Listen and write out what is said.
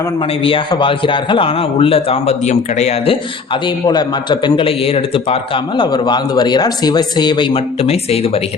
கணவன் மனைவியாக வாழ்கிறார்கள். ஆனால் உள்ள தாம்பத்தியம் கிடையாது. அதே போல மற்ற பெண்களை ஏறெடுத்து பார்க்காமல் அவர் வாழ்ந்து வருகிறார். சிவ சேவை மட்டுமே செய்து வருகிறார்.